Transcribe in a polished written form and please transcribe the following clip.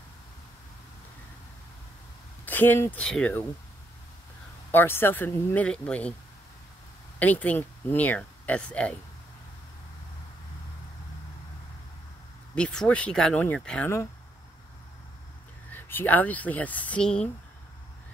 Kin to or self-admittedly anything near SA. Before she got on your panel, she obviously has seen